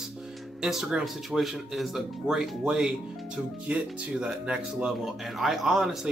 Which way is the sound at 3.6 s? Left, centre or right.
Right.